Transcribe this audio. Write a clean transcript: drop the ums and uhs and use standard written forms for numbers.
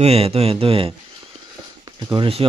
对对对，这狗是需要。